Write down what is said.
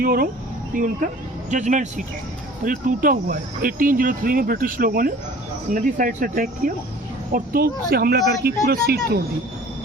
ओर हो तो ये उनका जजमेंट सीट है और ये टूटा हुआ है। 1803 में ब्रिटिश लोगों ने नदी साइड से अटैक किया और तोप से हमला करके पूरा सीट तोड़ दी।